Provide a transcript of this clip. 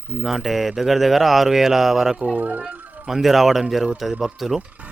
అంటే దగ్గర దగ్గర 6000 వరకు మంది రావడం జరుగుతుంది భక్తులు.